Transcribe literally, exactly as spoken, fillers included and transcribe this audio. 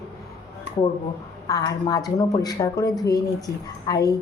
করব। আর মাছগুলো পরিষ্কার করে ধুয়ে নিয়েছি। আর এই।